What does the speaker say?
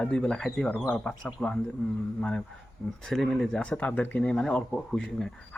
দুই বেলা খাইতে পারবো। আর বাচ্চা মানে ছেলে মেলে যে আছে তাদেরকে নিয়ে মানে অল্প খুশি।